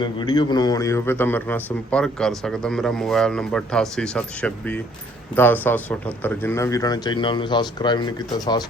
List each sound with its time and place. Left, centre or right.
0.0 s a man's voice: centre